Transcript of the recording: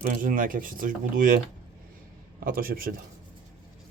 Sprężynek, jak się coś buduje, a to się przyda.